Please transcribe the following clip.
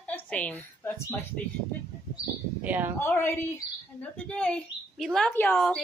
Same. That's my thing. Yeah. Alrighty, another day. We love y'all.